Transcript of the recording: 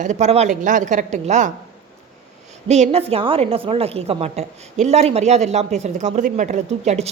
அது பரவாயில்லைங்களா? அது கரெக்டுங்களா? நீ என்ன யார் என்ன சொன்னாலும் நான் கேட்க மாட்டேன். எல்லாரையும் மரியாதை இல்லாமல் பேசுறது, கமருதீன் மேட்டரில் தூக்கி அடிச்சு.